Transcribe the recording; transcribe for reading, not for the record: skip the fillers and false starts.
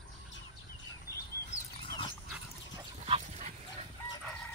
(no speech)